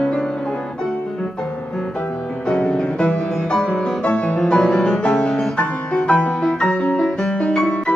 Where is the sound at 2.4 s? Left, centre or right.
Centre.